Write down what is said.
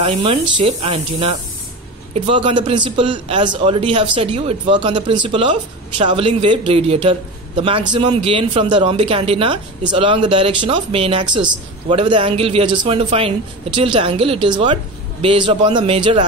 Diamond shape antenna. It work on the principle, as already have said you, it work on the principle of traveling wave radiator. The maximum gain from the rhombic antenna is along the direction of main axis. Whatever the angle we are just going to find, the tilt angle, it is what? Based upon the major